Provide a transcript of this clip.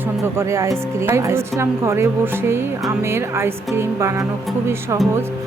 পছন্দ করে আইসক্রিম। তাই বলছিলাম ঘরে বসেই আমের আইসক্রিম বানানো খুবই সহজ।